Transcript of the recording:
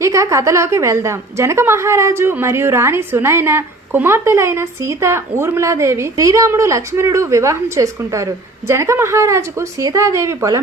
ఇక కథలోకి వెళ్దాం. జనక మహారాజు మరియు రాణి సునయన కుమార్తెలైన సీత, ఊర్మిళాదేవి శ్రీరాముడు లక్ష్మణుడు వివాహం చేసుకుంటారు. జనక మహారాజుకు సీతాదేవి పొలం